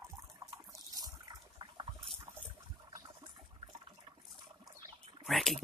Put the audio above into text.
Recognize.